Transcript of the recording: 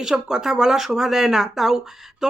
এইসব কথা বলা শোভা দেয় না। তাও।